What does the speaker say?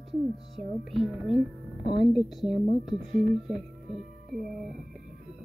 You can show Penguin on the camera because he was just like throw up.